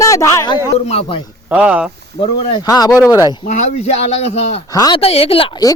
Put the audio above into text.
माफ आहे. हा. बरोबर आहे. हा, बरोबर आहे. मग हा विषय आला कसा? हा, आता 1 लाख.